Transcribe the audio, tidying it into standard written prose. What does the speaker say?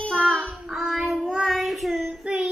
5, 1, 2, 3.